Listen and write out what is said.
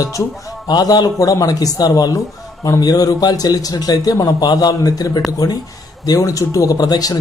పాదాలు కూడా మనకి ఇస్తారు వాళ్ళు. మనం 20 రూపాయలు చెల్లించినట్లయితే మనం పాదాలు నెత్తిన పెట్టుకొని దేవుని చుట్టూ ఒక ప్రదక్షిణ.